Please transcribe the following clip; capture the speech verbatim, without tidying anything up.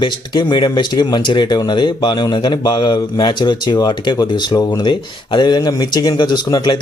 బెస్ట్కి medium బెస్ట్కి మంచి రేటే ఉన్నది, బాగానే ఉన్నది. కానీ బాగా మ్యాచర్ వచ్చి వాటికే కొద్దిగా స్లోగా ఉన్నది. అదేవిధంగా మిర్చి కనుక చూసుకున్నట్లయితే.